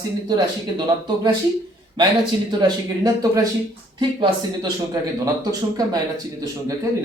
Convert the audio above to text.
চিহ্নিত রাশিকে ধনাত্মক রাশি, মাইনাস চিহ্নিত রাশিকে ঋণাত্মক রাশি। ঠিক প্লাস চিহ্নিত সংখ্যাকে ধনাত্মক সংখ্যা, মাইনাস চিহ্নিত সংখ্যাকে।